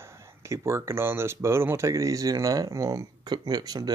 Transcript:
Keep working on this boat. I'm gonna take it easy tonight. I'm gonna cook me up some dinner.